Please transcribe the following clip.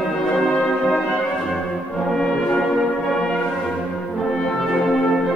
(no speech)